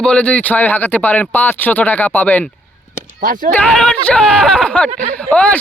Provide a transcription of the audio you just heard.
বলে যদি 6 হাঁকাতে পারেন 500 টাকা পাবেন। দারুণ শট! ও।